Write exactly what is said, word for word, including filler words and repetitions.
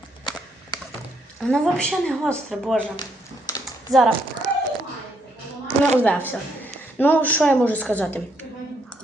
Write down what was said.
Воно взагалі не гостре, боже. Зараз. Ну, да, все. Ну, що я можу сказати?